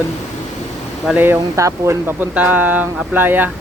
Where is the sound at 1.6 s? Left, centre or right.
Right.